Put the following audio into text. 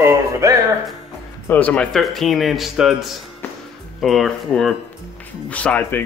Over there, those are my 13-inch studs or side thing.